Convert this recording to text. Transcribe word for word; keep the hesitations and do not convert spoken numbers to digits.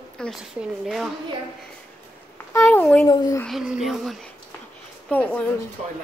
There's a Feildale. I don't really know the Feildale one. Don't want to.